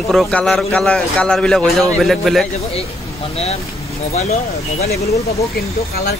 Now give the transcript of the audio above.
প্ৰ' কালাৰবিলাক হৈ যাব বেলেগ বেলেগ। পাই যাব। এই মানে মোবাইল এভেইলেবল পাব, কিন্তু কালাৰ।